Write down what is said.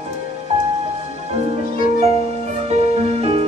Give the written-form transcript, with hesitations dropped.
(no speech)